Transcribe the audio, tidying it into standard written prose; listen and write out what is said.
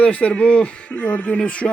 Arkadaşlar bu gördüğünüz şu